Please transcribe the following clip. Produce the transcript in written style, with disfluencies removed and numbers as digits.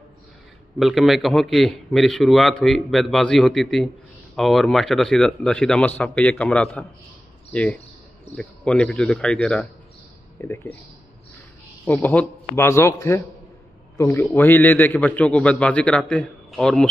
बल्कि मैं कहूँ कि मेरी शुरुआत हुई बैतबाजी होती थी और मास्टर रशीद अहमद साहब का ये कमरा था। ये देखो कोने पे जो दिखाई दे रहा है, ये देखिए, वो बहुत बाज़ौक़ थे, तो उनके वही ले दे के बच्चों को बैतबाजी कराते और।